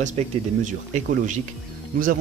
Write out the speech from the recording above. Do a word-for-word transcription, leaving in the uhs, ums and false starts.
Respecter des mesures écologiques, nous avons